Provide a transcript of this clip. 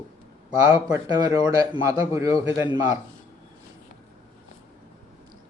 പാവപ്പെട്ടവരോട് മതപുരോഹിതന്മാർ.